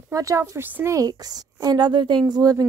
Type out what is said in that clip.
Watch out for snakes and other things living.